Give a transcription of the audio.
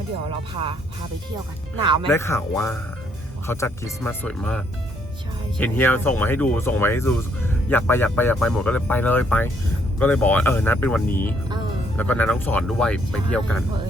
เดี๋ยวเราพาไปเที่ยวกัน หนาวไหม ได้ข่าวว่าเขาจัดคริสต์มาสสวยมาก ใช่ เห็นเฮียส่งมาให้ดูส่งมาให้ดูอยากไปอยากไปอยากไปหมดก็เลยไปเลยไป ก็เลยบอกว่าเออนัดเป็นวันนี้ เออ แล้วก็นัดน้องสอนด้วยไปเที่ยวกัน เผ